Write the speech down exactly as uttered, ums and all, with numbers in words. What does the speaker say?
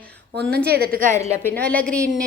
ഒന്നും ചെയ്തിട്ട് കാര്യമില്ല. പിന്നെ വല്ല ഗ്രീൻ.